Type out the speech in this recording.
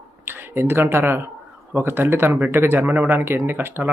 ఎందుకంటారా? ఒక తల్లి తన బిడ్డకు జన్మనివ్వడానికి ఎన్ని కష్టాలు.